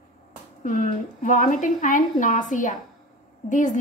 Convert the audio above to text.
Vomiting and nausea. These